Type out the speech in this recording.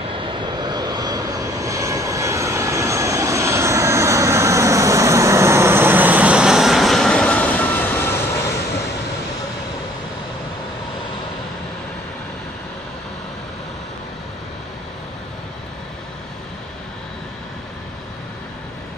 (no speech)